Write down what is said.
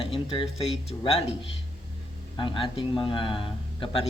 Interfaith Rally ang ating mga kapari.